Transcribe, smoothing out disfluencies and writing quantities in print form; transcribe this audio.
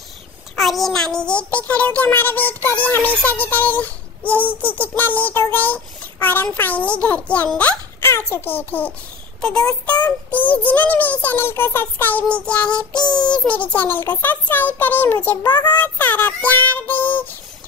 और ये नानी गेट पे खड़े होकर हमारा वेट कर रही है हमेशा की तरह, यही कि कितना लेट हो गए। और हम फाइनली घर के अंदर आ चुके थे। तो दोस्तों प्लीज़ जिन्होंने मेरे चैनल को सब्सक्राइब नहीं किया है प्लीज़ मेरे चैनल को सब्सक्राइब करें, मुझे बहुत सारा प्यार दें।